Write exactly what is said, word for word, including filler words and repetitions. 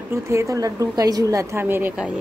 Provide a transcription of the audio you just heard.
लड्डू थे तो लड्डू का ही झूला था मेरे का ये।